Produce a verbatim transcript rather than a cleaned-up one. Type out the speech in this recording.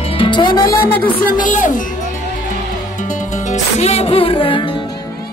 Tuendelee na tusiendelee? Sio bure.